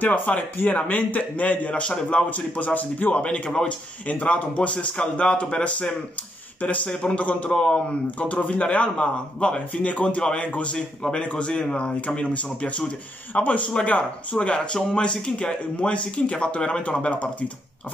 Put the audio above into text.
Poteva fare pienamente meglio e lasciare Vlahovic riposarsi di più. Va bene che Vlahovic è entrato un po', si è scaldato per essere pronto contro Villarreal, ma vabbè, in fin dei conti va bene così, ma i cambi non mi sono piaciuti. Ma poi sulla gara c'è un Moise Kean che ha fatto veramente una bella partita.